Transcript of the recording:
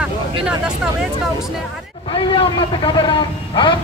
बिना दस्तावेज का उसने। भैया मत घबरा।